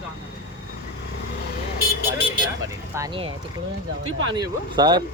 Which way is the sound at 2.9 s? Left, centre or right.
Centre.